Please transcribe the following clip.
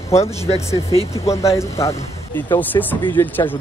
Quando tiver que ser feito e quando dá resultado. Então, se esse vídeo ele te ajudou,